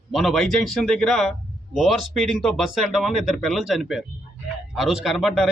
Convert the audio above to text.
మొన్న Y junction దగ్గర over స్పీడింగ్తో bus వెళ్ళడం వల్ల ఇద్దరు పిల్లలు చనిపోయారు. ఆ రోజు కనబడ్డారా?